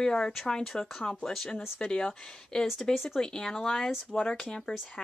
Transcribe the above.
We are trying to accomplish in this video is to basically analyze what our campers